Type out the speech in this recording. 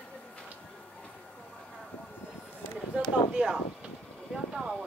你不要倒掉，我不要倒。